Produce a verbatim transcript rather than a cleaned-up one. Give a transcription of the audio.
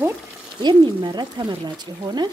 የሚመረት ተመራጭ የሆነ።